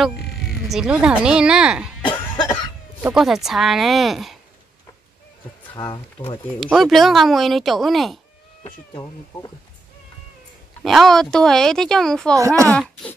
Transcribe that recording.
Gì lúc thằng này nè. Tôi có thật xa nè. Ôi plương cả mùi nó chỗ này. Mẹ ơi, tôi thấy cho một phổ ha.